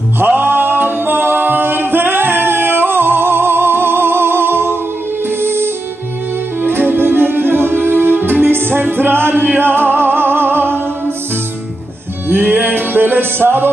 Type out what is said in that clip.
Amor de Dios, que penetra mis entrañas y embelesado.